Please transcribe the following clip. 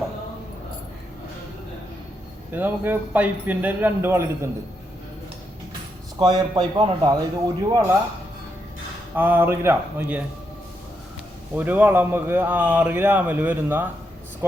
ഇത് നമുക്ക് പൈപ്പിന്റെ രണ്ട് വള എടുത്തിട്ടുണ്ട്. സ്ക്വയർ പൈപ്പാണ് കേട്ടോ. അതായത് ഒരു വള 6 ഗ്രാം. നോക്കിയേ, ഒരു വള നമുക്ക് 6 ഗ്രാമിൽ വരുന്ന.